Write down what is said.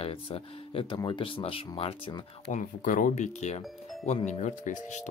Это мой персонаж Мартин. Он в гробике. Он не мертвый, если что.